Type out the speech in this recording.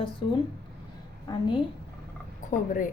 लसूण आणि खोबरे.